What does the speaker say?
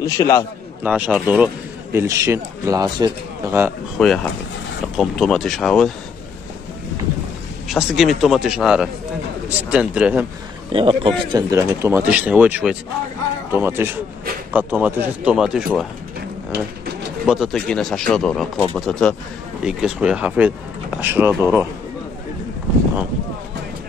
Lcin 12 duru i lcin n lɛaṣir ɣa xuya Ḥafiḍ. Aqawem ṭumaṭic ɛawed. Cḥal teggim i ṭumaṭic nhar-a? 6 n ddrahem. Iwa aqawem 6 n ddrahem i ṭumaṭic, tehwa-d cwayt. Ṭumaṭic, qa ṭumaṭic, ṭumaṭic waha. Baṭaṭa ggin-as 10 duru, aqawem baṭaṭa igga-s xuya Ḥafiḍ 10 duru.